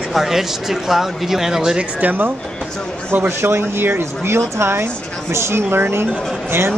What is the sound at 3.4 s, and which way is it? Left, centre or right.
Speech, right.